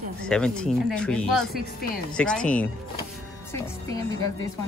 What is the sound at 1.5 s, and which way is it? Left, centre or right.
Speech, left.